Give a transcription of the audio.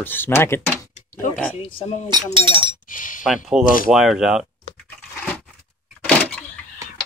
Smack it. Okay. See, some of them come right out. Try and pull those wires out.